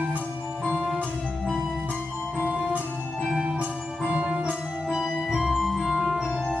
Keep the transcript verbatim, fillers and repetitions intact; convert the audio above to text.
(no speech)